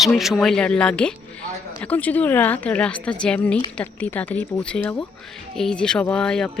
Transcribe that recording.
Minute সময় লাগে। এখন শুধু রাত, রাস্তা জ্যাম নেই, তাড়াতাড়ি তাড়াতাড়ি পৌঁছে যাব। এই যে সবাই।